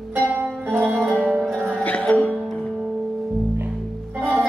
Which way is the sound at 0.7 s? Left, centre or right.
Right.